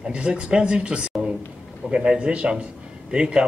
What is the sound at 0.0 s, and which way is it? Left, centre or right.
Speech, centre.